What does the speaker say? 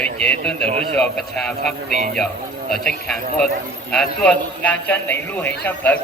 Cev tuaj ntawm lub zos Pha Tsa Phaj Qis yom, tom Tseeb Khas tuaj, tuaj nqa tsab neev hlub heev tshaj plaws.